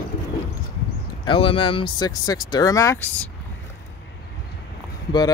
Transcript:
LMM 66 Duramax. But